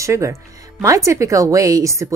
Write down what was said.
Sugar. My typical way is to put